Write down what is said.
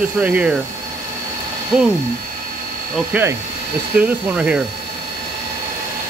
This right here. Boom. Okay, let's do this one right here.